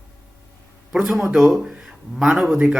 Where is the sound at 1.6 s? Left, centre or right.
Centre.